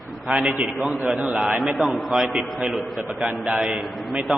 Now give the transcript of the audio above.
ภายในจิตของเธอทั้งหลายไม่ต้องคอยติดคอยหลุดแต่ประการใดไม่ต้อง